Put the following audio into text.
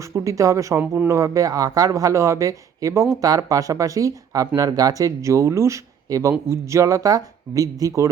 প্রস্ফুটিত হবে সম্পূর্ণভাবে, আকার ভালো হবে এবং তার পাশাপাশি আপনার গাছের জৌলুস এবং উজ্জ্বলতা বৃদ্ধি করবে।